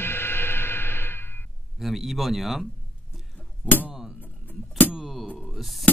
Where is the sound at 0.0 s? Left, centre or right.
Left.